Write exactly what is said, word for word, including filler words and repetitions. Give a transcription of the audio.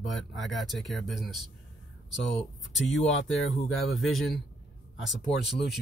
But I gotta take care of business. So to you out there who got a vision, I support and salute you.